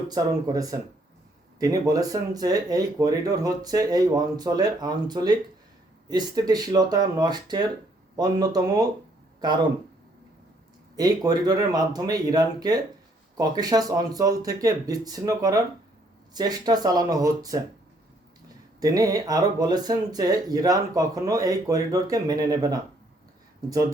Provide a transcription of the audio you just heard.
উচ্চারণ করেছেন। তিনি বলেছেন যে এই করিডোর হচ্ছে এই অঞ্চলের আঞ্চলিক স্থিতিশীলতা নষ্টের অন্যতম কারণ। এই করিডোরের মাধ্যমে ইরানকে ককেশাস অঞ্চল থেকে বিচ্ছিন্ন করার চেষ্টা চালানো হচ্ছে। তিনি আরও বলেছেন যে ইরান কখনো এই করিডোরকে মেনে নেবে না। যদি